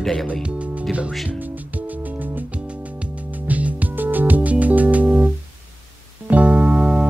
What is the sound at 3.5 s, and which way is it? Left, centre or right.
Music, right.